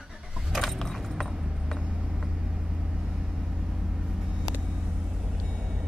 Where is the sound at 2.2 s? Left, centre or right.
Centre.